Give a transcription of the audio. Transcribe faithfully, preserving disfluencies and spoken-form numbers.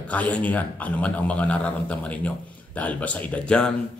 Kaya niyo yan, ano man ang mga nararamdaman ninyo. Dahil ba sa edad yan,